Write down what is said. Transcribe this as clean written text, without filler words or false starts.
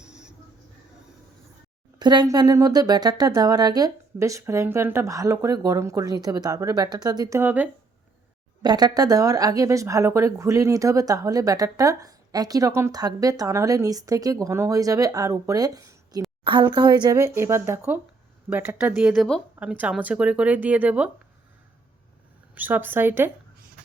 Frying প্যানের মধ্যে ব্যাটারটা দেওয়ার আগে বেশ ফ্রাইং প্যানটা ভালো করে গরম করে নিতে হবে, তারপরে ব্যাটারটা দিতে হবে। ব্যাটারটা দেওয়ার আগে বেশ ভালো করে ঘুলিয়ে নিতে হবে, তাহলে ব্যাটারটা একই রকম থাকবে, তা নাহলে নিচ থেকে ঘন হয়ে যাবে আর উপরে হালকা হয়ে যাবে। এবার দেখো ব্যাটারটা দিয়ে দেব, আমি চামচে করে করে দিয়ে দেব সব সাইডে।